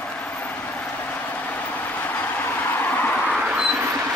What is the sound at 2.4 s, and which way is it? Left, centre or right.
Vehicle, left.